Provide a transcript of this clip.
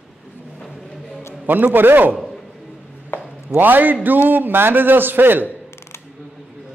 भन्नु पर्यो। Why do managers fail?